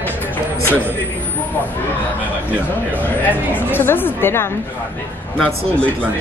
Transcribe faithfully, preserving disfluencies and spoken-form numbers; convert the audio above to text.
Seven. Yeah. So this is dinner. No, it's all late lunch.